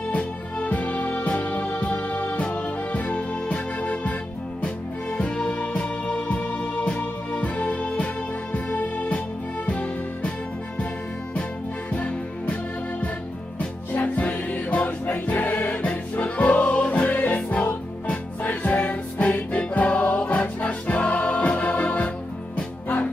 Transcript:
Siać miłość będziemy wśród burzy słów, zwycięski Ty prowadź nasz szlak.